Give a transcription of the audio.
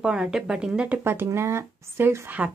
Tip. But இந்த tip பார்த்தீங்கன்னா self.